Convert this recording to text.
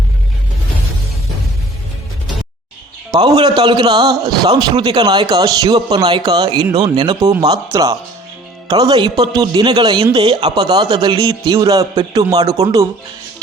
ಪಾವಗಡ ತಾಲೂಕಿನ ಸಾಂಸ್ಕೃತಿಕ ನಾಯಕ ಶಿವಪ್ಪ ನಾಯಕ ಇನ್ನು ನೆನಪು ಮಾತ್ರ. ಕಳೆದ 20 ದಿನಗಳ ಹಿಂದೆ ಅಪಘಾತದಲ್ಲಿ ತೀವ್ರ ಪೆಟ್ಟು ಮಾಡಿಕೊಂಡು.